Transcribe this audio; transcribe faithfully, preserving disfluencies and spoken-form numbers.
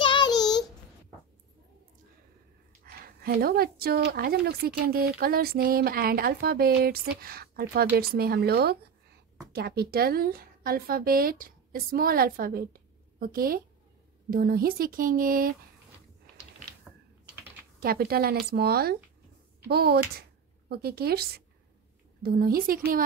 Hello बच्चों, आज हम लोग सीखेंगे colours name and alphabets. Alphabets में हम लोग capital alphabet, small alphabet, okay, दोनों ही सीखेंगे। Capital and small both, okay kids, दोनों ही सीखने वाले।